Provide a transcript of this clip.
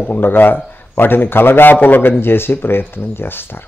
ఉండగా వాటిని కలగాపులగం చేసి ప్రయత్నం చేస్తారు.